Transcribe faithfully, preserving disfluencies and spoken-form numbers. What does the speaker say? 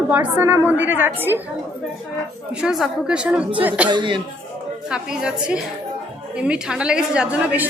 বারসানা মন্দিরে যাচ্ছি, ভীষণ সাফোকেশন হচ্ছে, হাঁপিয়ে যাচ্ছি। এমনি ঠান্ডা লেগেছে, যার জন্য বেশি।